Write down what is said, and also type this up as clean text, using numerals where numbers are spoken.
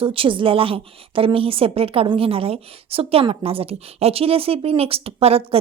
शिजलेला आहे, तर मी हे सेपरेट काढून घेणार आहे सुक्या मटणासाठी. याची रेसिपी नेक्स्ट परत कधी.